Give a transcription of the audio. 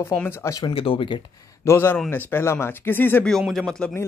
Performance, Ashwin के 2 wicket. 2019 पहला match, किसी से भी हो मुझे मतलब नहीं।